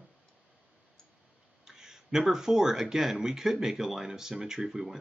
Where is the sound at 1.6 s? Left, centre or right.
Centre.